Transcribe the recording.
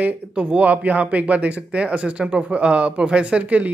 तो वो आप यहाँ पे एक बार देख सकते हैं। असिस्टेंट प्रोफेसर के लिए।